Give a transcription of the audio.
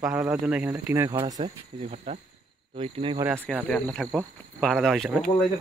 পাহারা দেওয়ার জন্য এখানে একটা টিনের ঘর আছে, এই যে ঘরটা। তো এই টিনের ঘরে আজকে রাতে আমরা থাকবো পাহারা দেওয়া হিসাবে।